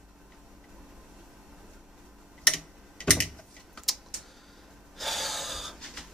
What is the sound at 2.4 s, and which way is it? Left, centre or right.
Tick-tock, centre.